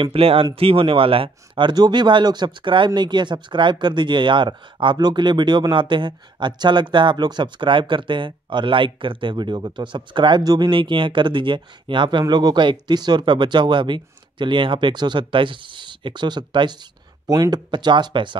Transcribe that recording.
Play अंत ही होने वाला है। और जो भी भाई लोग सब्सक्राइब नहीं किया सब्सक्राइब कर दीजिए यार, आप लोग के लिए वीडियो बनाते हैं, अच्छा लगता है आप लोग सब्सक्राइब करते हैं और लाइक करते हैं वीडियो को, तो सब्सक्राइब जो भी नहीं किए हैं कर दीजिए। यहाँ पे हम लोगों का 3100 रुपया बचा हुआ है अभी। चलिए यहाँ पे 127.50 पैसा।